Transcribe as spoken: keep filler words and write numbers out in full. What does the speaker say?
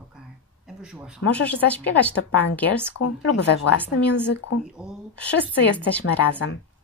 Możesz zaśpiewać to po angielsku lub we własnym języku. Wszyscy jesteśmy razem.